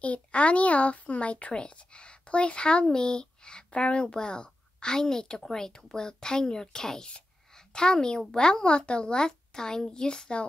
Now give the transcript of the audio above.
Eat any of my treats. Please help me very well. iNaturalist will take your case. Tell me, when was the last time you saw